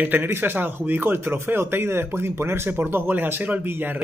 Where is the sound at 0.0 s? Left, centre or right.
Right.